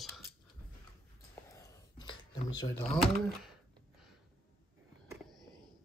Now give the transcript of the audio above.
Let me show you the holder.